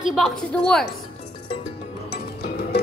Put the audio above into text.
Box is the worst.